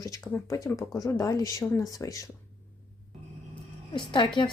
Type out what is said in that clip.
Потім покажу далі, що в нас вийшло. Ось так я.